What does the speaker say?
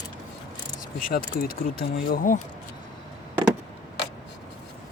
Спочатку відкрутимо його.